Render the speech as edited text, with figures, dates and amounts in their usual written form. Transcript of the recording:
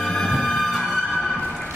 (no speech)